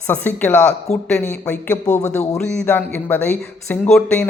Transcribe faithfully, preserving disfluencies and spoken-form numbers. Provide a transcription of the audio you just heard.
சசிகலா கூட்டணி வைக்கப்போவது உறுதிதான் என்பதை செங்கோட்டையன்.